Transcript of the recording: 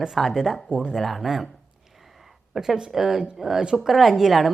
സാധ്യത കൂടുതലാണ്. പക്ഷെ ശുക്രൻ അഞ്ചിലാണ്.